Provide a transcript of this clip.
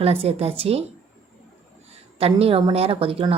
சேர்த்தாச்சு. தண்ணி ரொம்ப நேரம் கொதிக்கணும்னு.